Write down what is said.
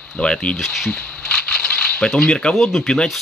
Давай, отъедешь чуть-чуть. Поэтому Мерководну пинать в